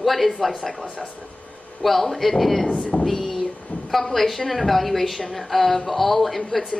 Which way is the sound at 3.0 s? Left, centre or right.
Centre.